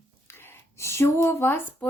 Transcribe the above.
Що вас